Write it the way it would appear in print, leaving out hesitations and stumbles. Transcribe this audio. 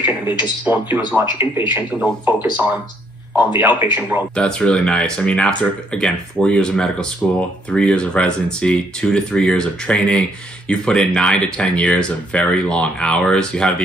And they just won't do as much inpatient and they'll focus on the outpatient world. That's really nice. I mean, after, again, 4 years of medical school, 3 years of residency, 2 to 3 years of training, you've put in 9 to 10 years of very long hours. You have the